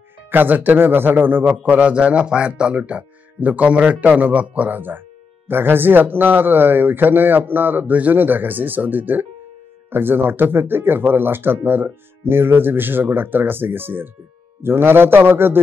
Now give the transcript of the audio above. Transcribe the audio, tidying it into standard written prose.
কাজের টাইমে ব্যথাটা অনুভব করা যায় না, পায়ের তালুটা, কিন্তু কোমরেরটা অনুভব করা যায়। দেখাইছি আপনার ওইখানে আপনার দুইজনে দেখাইছি সৌদিতে, একজন অর্থোপেডিক, এরপরে লাস্টে আপনার নিউরোলজি বিশেষজ্ঞ ডাক্তারের কাছে গেছি আর কি। যে ওনারা তো আমাকে 2